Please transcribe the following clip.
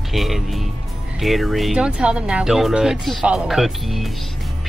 Candy, Gatorade. Don't tell them now. Donuts, we have kids who follow us. Cookies,